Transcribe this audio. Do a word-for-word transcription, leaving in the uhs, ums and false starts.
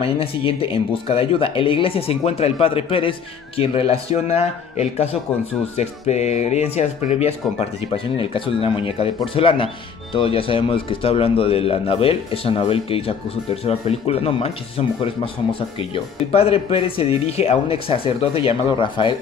Mañana siguiente en busca de ayuda. En la iglesia se encuentra el padre Pérez, quien relaciona el caso con sus experiencias previas con participación en el caso de una muñeca de porcelana. Todos ya sabemos que está hablando de la Annabelle, esa Annabelle que sacó su tercera película. No manches, esa mujer es más famosa que yo. El padre Pérez se dirige a un ex sacerdote llamado Rafael.